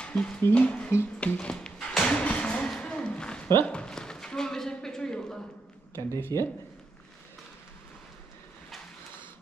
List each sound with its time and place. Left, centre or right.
0.1 s speech: left
1.2 s music: left
2.8 s a sound: centre
3.6 s speech: centre
5.9 s speech: left